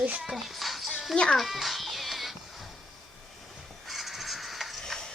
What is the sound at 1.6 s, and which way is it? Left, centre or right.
Music, centre.